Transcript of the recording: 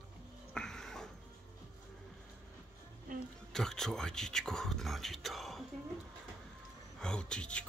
Tak co, Adičko, chutná ti to? Holčičko.